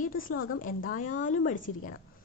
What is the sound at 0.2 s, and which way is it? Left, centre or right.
Speech, left.